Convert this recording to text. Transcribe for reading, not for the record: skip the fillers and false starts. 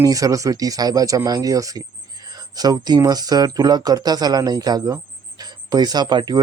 सरस्वती साहेबाच्या मागे असे. सवती मस्तर तुला करताच आला नाही का गं? पैसा पाठीवर.